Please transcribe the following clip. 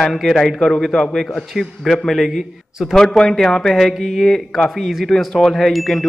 पहन के राइड करोगे तो आपको एक अच्छी ग्रिप मिलेगी। So third point यहाँ पे है कि ये काफ़ी easy to install है। You can do